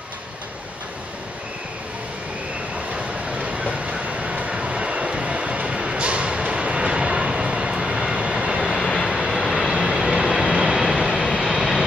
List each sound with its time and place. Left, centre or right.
3.4 s vehicle: right
4.4 s train: right
8.2 s vehicle: right
8.8 s vehicle: centre
9.7 s train: centre
10.8 s vehicle: centre